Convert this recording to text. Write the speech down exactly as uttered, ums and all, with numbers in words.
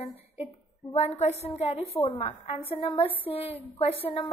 It one question carry four mark. Answer number C, question number.